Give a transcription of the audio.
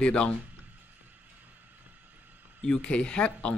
It on. UK head on.